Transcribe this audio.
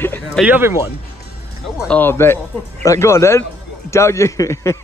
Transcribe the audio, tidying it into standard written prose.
Are you having one? No way. Oh, mate. Right, go on then. Down you.